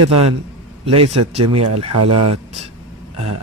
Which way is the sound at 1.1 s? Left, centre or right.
Centre.